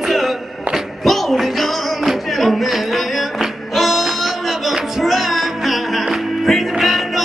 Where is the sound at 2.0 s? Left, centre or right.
Centre.